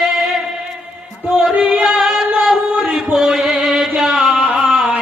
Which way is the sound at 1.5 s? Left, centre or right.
Centre.